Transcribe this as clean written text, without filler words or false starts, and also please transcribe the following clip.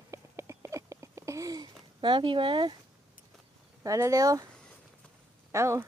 มาพี่มา มาเร็วๆ เอา